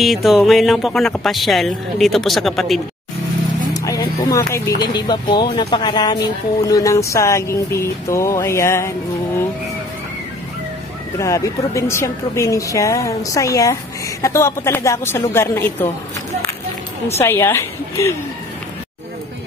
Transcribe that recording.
Dito, ngayon lang po ako nakapasyal dito po sa kapatid. Ayan po mga kaibigan, di ba po, napakaraming puno ng saging dito. Ayan, oh. Grabe, probinsyang probinsya. Ang saya. Natuwa po talaga ako sa lugar na ito. Ang saya.